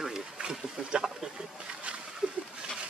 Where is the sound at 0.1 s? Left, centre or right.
Right.